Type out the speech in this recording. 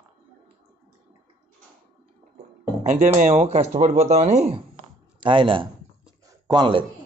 అంటే మేము కష్టపడిపోతామని ఆయన కొనలేదు.